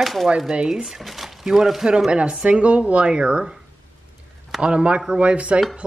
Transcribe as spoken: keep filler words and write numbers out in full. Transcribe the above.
Microwave these. You want to put them in a single layer on a microwave safe plate.